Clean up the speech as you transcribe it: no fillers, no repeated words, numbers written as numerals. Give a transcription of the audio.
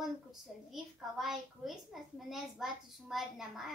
Конкурсу Львів Кавай Christmas. Мене звати Шумарина Майя.